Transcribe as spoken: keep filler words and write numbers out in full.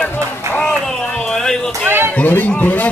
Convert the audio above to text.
Con todo, Colorín colorado.